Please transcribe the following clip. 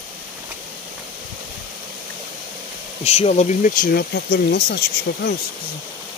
Işığı alabilmek için yapraklarını nasıl açmış bakar mısın kızım?